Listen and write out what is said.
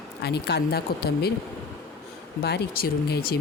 आणि कांदा कोथिंबीर बारीक चिरून घ्यायची.